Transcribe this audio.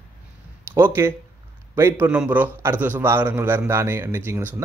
Okay, wait பண்ணும் bro, அடுத்த வருஷம் வாகனங்கள் வரந்தானே நினச்சிங்கன்னு சொன்னால்.